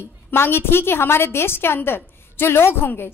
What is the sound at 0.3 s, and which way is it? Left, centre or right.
A woman's voice, left.